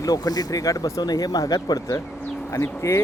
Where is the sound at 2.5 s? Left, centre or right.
Left.